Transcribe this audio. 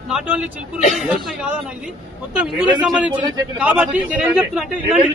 Not only Chilpur ఇదంతా కాదన్న, ఇది మొత్తం హిందువులకు సంబంధించింది. కాబట్టి నేను ఏం చెప్తున్నా అంటే వినండి.